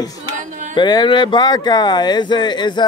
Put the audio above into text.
Pero él no es vaca, esa.